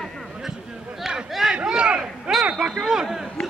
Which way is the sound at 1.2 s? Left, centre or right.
Centre.